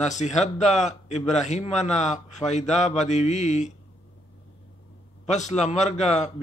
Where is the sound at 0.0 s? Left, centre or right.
Left.